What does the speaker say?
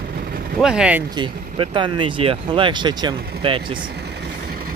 Легенький, питань не є, легше, ніж Тетіс.